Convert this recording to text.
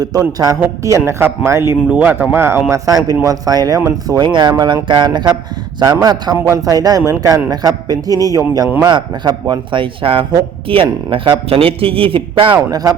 ต้นชาฮกเกี้ยนนะครับ ไม้ริมรั้วแต่ว่าเอามาสร้างเป็นบอนไซแล้วมันสวยงามอลังการนะครับ สามารถทำบอนไซได้เหมือนกันนะครับ เป็นที่นิยมอย่างมากนะครับบอนไซชาฮกเกี้ยนนะครับ ชนิดที่ 29 นะครับ